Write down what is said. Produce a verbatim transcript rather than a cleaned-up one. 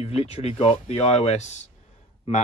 You've literally got the iOS map.